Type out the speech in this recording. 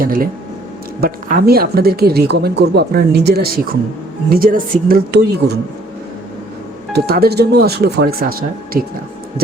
চ্যানেলে। বাট আমি আপনাদেরকে রিকমেন্ড করব, আপনারা নিজেরা শিখুন, নিজেরা সিগন্যাল তৈরি করুন। তো তাদের জন্য আসলে ফরেক্স আসা ঠিক না।